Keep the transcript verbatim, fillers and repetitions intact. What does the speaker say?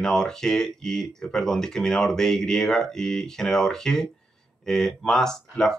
G y, perdón, discriminador D Y y generador G, eh, más la